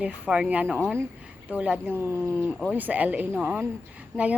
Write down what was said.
California noon, tulad ng sa LA noon. Ngayon,